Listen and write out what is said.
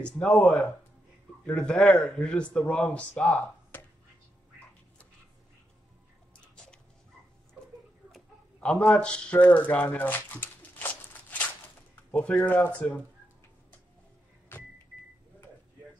Noah, you're there. You're just the wrong spot. I'm not sure, Ganyo. We'll figure it out soon.